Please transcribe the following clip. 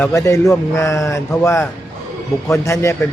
เราก็ได้ร่วมงาน เพราะว่า บุคคลท่านเนี้เป็น